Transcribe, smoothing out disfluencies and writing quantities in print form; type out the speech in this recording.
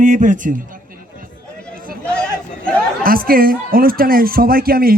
নিয়ে পেরেছি। আজকে অনুষ্ঠানে সবাইকে আমি।